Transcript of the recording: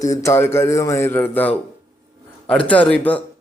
താൽക്കാലികമായി റദ്ദാവും. അടുത്ത അറിയിപ്പ്.